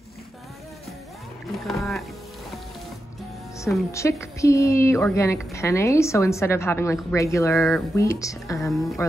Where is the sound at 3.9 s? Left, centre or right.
Centre.